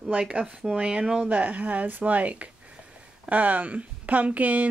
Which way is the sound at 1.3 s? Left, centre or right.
Right.